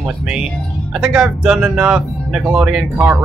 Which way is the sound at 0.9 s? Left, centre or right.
Centre.